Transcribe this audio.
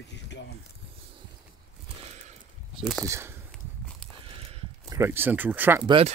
So this is Creyke Central track bed.